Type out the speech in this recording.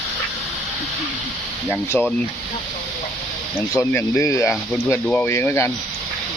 อย่างซน อย่างซนอย่างดื้ออ่ะเพื่อนๆดูเอาเองแล้วกัน